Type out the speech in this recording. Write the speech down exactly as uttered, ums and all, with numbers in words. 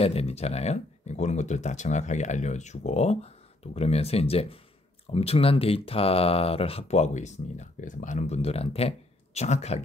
되잖아요. 그런 것들 다 정확하게 알려주고 또 그러면서 이제 엄청난 데이터를 확보하고 있습니다. 그래서 많은 분들한테 정확하게.